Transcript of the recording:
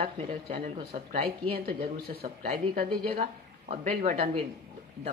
तक मेरे चैनल को सब्सक्राइब किए हैं तो ज़रूर से सब्सक्राइब भी कर दीजिएगा और बेल बटन भी।